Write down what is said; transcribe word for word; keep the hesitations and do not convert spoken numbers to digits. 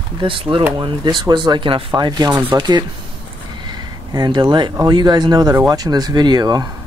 This little one, this was like in a five gallon bucket. And to let all you guys know that are watching this video,